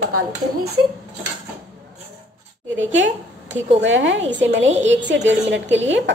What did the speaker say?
पका लेते हैं इसे। ये देखिए ठीक हो गया है। इसे मैंने 1 से 1.5 मिनट के लिए।